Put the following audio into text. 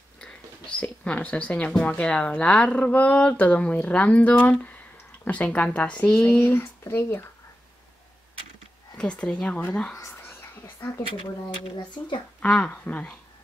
Sí, bueno, os enseño cómo ha quedado el árbol, todo muy random. Nos encanta así. La estrella. ¿Qué estrella, gorda? Estrella esta que se pone ahí en la silla. Ah, vale.